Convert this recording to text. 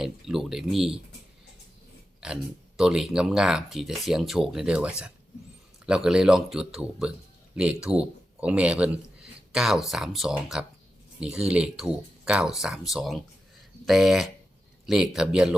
ลูกได้มี อันตัวเลขงามๆที่จะเสี่ยงโชคในเด้อว่าซั่น เราก็เลยลองจุดธูปเบิ่งเลขธูปของแม่เพิ่น932ครับ นี่คือเลขธูป932 แต่ เลขทะเบียน